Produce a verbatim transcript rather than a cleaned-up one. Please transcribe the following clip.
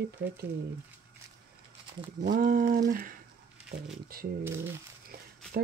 Pretty. thirty-one, thirty-two,